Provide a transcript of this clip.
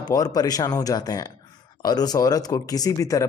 और परेशान हो जाते हैं और उस औरत को किसी भी तरह।